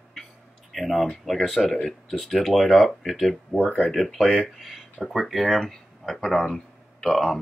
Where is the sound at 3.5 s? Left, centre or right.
Left.